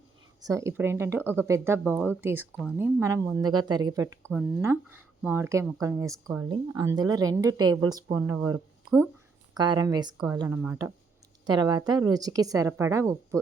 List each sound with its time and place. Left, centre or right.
0.4 s a woman's voice: centre
9.6 s a woman's voice: centre